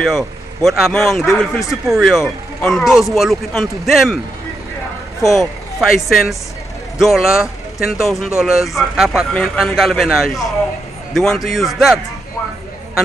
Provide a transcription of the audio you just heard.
But among, they will feel superior on those who are looking onto them for 5 cents, dollar, $10,000, apartment and galvanage. They want to use that.